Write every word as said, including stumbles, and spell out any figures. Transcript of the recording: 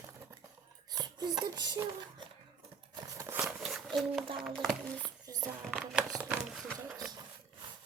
Sürprizde bir şey var. Elimi de aldım sürprizi arkadaşlar direkt.